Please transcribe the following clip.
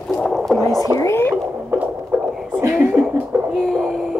You guys hear it? You guys hear it? Yay!